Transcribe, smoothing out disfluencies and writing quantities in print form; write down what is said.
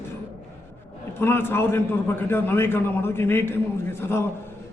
ಪುನಃ 1800 ರೂಪಾಯಿ ಕಟ್ಟಿ ಅದು ನವೀಕರಣ ಮಾಡೋದಕ್ಕೆ ಎನಿ ಟೈಮ್ ಅವ್ರಿಗೆ ಸದಾ.